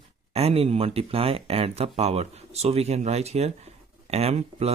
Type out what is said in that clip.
and in multiply at the power. So we can write here m plus.